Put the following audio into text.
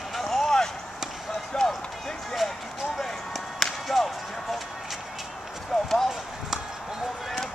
Not hard. Let's go. Zigzag. Keep moving. Let's go. Careful. Let's go. Volley. One more over there.